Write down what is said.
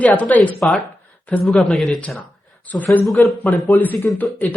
এতটা expert, Facebook আপনাকে দিচ্ছে না। সো ফেসবুকের মানে পলিসি কিন্তু এটা।